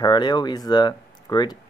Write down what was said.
Parallel with the grid.